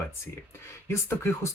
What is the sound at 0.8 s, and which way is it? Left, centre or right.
Speech, left.